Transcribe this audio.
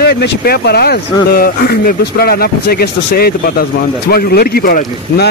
مےٚ چھِ پیپر آز، تہٕ بہٕ چھُس پرٛاران نفرَس أکِس تہٕ سُہ یی تہٕ پَتہٕ اَژٕ بہٕ اَندَر۔ ژٕ ما چھُکھ لٔڑکی پرٛاران کینٛہہ؟ نہ۔